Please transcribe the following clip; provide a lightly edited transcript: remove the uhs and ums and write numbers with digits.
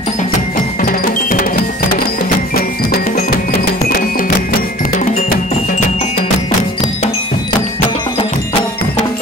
(no speech)